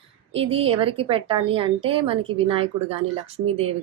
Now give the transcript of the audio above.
ఇది ఎవరికి పెట్టాలి అంటే మనకి వినాయకుడు కానీ లక్ష్మీదేవి.